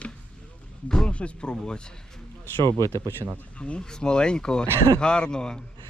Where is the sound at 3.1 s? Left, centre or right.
Right.